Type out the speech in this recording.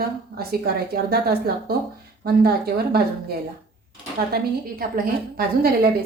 अशी करायची, अर्धा तास लागतो मंद आचेवर भाजून घ्यायला. तर आता मी पीठ आपलं हे भाजून झालेलं आहे.